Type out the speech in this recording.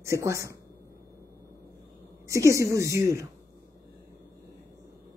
C'est quoi ça? Ce qui est sur vos yeux, là.